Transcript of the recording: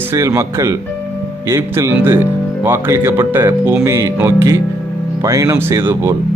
Israel மக்கள் எகிப்திலிருந்து வாக்களிக்கப்பட்ட பூமியை நோக்கி பயணம் செய்தது போல்.